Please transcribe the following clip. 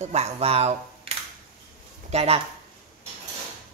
Các bạn vào cài đặt.